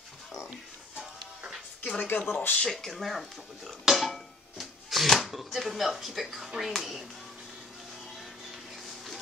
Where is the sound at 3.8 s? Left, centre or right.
Centre.